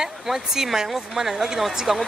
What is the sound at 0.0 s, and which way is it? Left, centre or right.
Speech, centre.